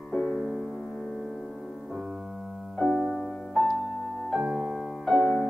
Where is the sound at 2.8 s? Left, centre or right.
Centre.